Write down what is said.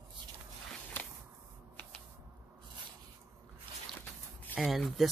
And this